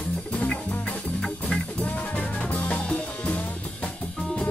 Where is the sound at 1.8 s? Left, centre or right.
Left.